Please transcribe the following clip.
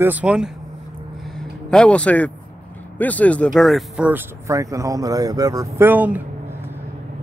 This one, I will say, this is the very first Franklin home that I have ever filmed.